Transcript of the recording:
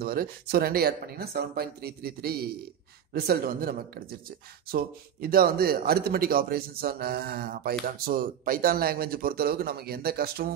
வரும். ஸோ ரெண்டையும் ஆட் பண்ணிங்கன்னா 7.333 ரிசல்ட் வந்து நமக்கு கிடச்சிருச்சு. ஸோ இதான் வந்து arithmetic operations on Python. So Python language பொறுத்தளவுக்கு நமக்கு எந்த கஷ்டமும்.